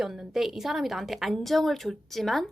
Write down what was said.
였는데 이 사람이 나한테 안정을 줬지만.